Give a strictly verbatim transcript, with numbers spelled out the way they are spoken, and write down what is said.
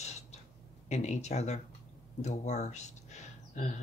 In each other. The worst. Uh-huh.